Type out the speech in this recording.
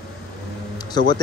So what